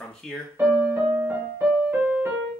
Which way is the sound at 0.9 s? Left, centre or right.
Right.